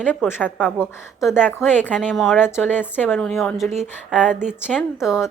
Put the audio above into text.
মিলে প্রসাদ পাবো। তো দেখো এখানে মহারাজ চলে এসছে, এবার উনি অঞ্জলি দিচ্ছেন। তো।